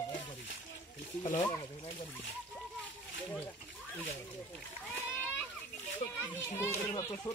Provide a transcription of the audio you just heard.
Hello.